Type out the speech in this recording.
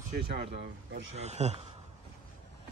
Şey çağırdı abi. Barış abi.